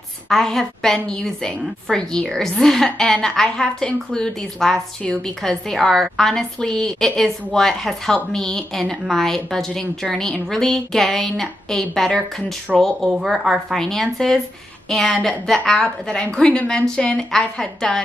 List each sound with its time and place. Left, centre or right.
0.3 s a woman's voice: centre